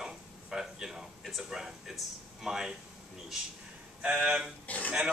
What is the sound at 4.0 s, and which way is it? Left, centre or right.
Speech, centre.